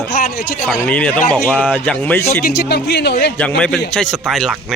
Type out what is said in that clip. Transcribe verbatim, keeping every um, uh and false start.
ฝั่งนี้เนี่ยต้องบอกว่ายังไม่ชิน กินชิดบางพี่หน่อย ยังไม่เป็นใช่สไตล์หลักนะ